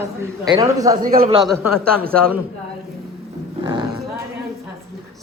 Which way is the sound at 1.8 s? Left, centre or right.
Right.